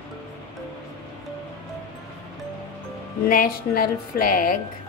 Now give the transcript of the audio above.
National flag.